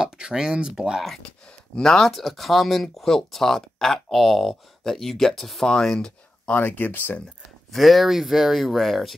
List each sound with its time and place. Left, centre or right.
0.0 s speech: centre
1.8 s speech: centre
6.5 s speech: left
7.7 s speech: centre